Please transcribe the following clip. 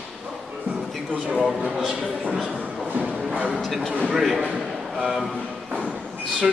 I think those are all good descriptors. I would tend to agree.